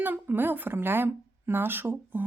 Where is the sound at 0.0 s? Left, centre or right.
Right.